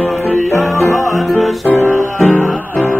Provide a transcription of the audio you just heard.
Beyond the sky.